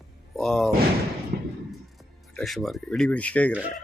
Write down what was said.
வா, கஷ்டமாக இருக்குது. வெடி வெடிச்சிட்டே இருக்கிறாங்க.